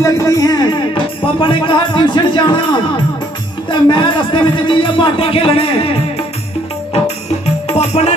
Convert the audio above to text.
लगती हैं। पापा ने कहा ट्यूशन जाना, ते मैं रस्ते विच जाइयै बांटे खेलने। पापा ने।